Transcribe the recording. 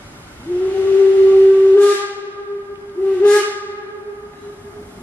(no speech)